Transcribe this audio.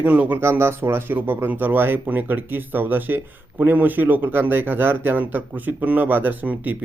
Local कांदा 1600 रुपयापर्यंत चालू आहे. पुणे खडकी 1400, पुणे मोशी लोकल कांदा 1000. त्यानंतर कृषी उत्पन्न बाजार समिती.